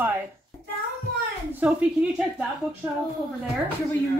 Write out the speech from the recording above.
Found one. Sophie, can you check that bookshelf over there? You.